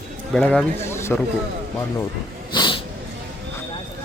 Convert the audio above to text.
Belagavi ಸರಗು Manur.